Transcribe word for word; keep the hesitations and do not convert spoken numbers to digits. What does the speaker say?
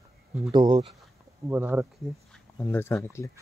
Door बना रखी है अंदर जाने के लिए।